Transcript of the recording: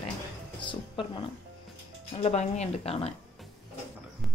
Super മണം, നല്ല ഭംഗിയുണ്ട് കാണാൻ.